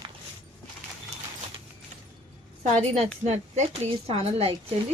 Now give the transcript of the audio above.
Sorry నచ్చినట్లయితే please channel like చేయండి.